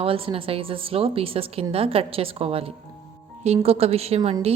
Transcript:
కావాల్సిన సైజెస్లో పీసెస్ కింద కట్ చేసుకోవాలి. ఇంకొక విషయం అండి,